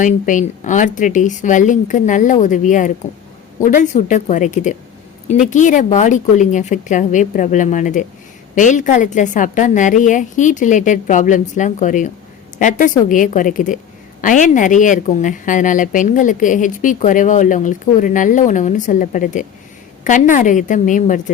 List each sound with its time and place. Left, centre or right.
0.0 s a woman's voice: left